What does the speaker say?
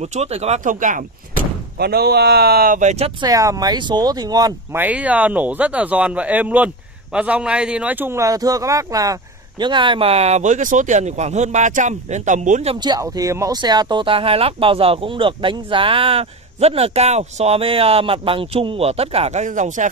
Một chút thì các bác thông cảm. Còn đâu về chất xe, máy số thì ngon, máy nổ rất là giòn và êm luôn. Và dòng này thì nói chung là thưa các bác là những ai mà với cái số tiền thì khoảng hơn 300 đến tầm 400 triệu thì mẫu xe Toyota Hilux bao giờ cũng được đánh giá rất là cao so với mặt bằng chung của tất cả các dòng xe.